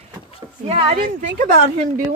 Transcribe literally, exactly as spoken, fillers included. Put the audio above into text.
Yeah, I didn't think about him doing.